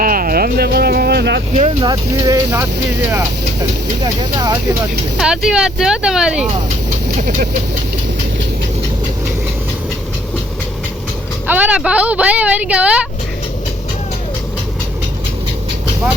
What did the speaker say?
હા, રામદેવ બાબા નાચી નાચી રે નાચી રે, બીજા કહેતા સાચી વાત છે. સાચી વાત છે હો તમારી. અમારા ભાઉ ભાઈ વળી ગયા હો.